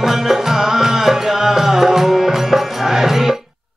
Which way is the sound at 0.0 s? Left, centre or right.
Centre.